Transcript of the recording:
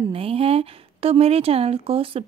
नए हैं तो मेरे चैनल को।